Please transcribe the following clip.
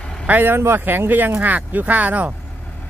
ไปแต่มันบ่แข็งคือยังฮากยูคาเนาะ